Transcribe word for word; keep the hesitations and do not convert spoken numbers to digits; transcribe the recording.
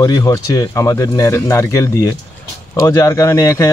হচ্ছে আমাদের নারকেল দিয়ে, ও যার কারণে এখানে।